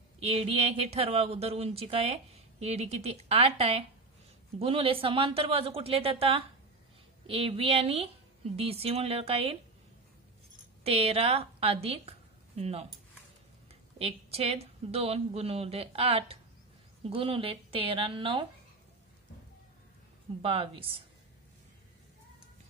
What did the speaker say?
AD आहे हे ठरवा अगोदर. उंची काय आहे? AD किती? 8 आहे. गुणुले समांतर बाजू कुठले आहेत आता? AB आणि DC म्हणल्यावर काय येईल? 13 अधिक 9. 1/2 गुणुले 8 गुणुले 13 9 22.